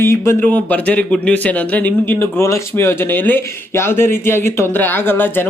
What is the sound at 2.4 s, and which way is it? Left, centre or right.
Speech, left.